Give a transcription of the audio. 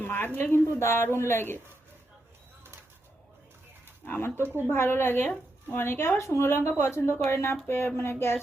মাখলে কিন্তু দারুণ লাগে, আমার তো খুব ভালো লাগে। অনেকে আবার শুকনো লঙ্কা পছন্দ করে না, মানে গ্যাস।